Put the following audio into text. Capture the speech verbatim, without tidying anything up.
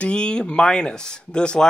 D minus. This last